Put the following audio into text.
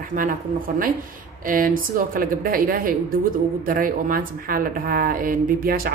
Raxmaana ku noqonay. Sidoo kale gabdhaha Ilaahay uu dawada ugu daray oo maanta, maxaa la dhahaa, beebiyaasha.